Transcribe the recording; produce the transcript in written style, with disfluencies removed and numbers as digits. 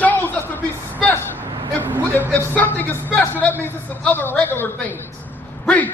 Chose us to be special. If something is special, that means it's some other regular things. Read.